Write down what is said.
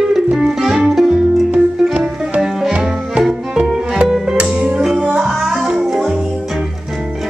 Do I want you?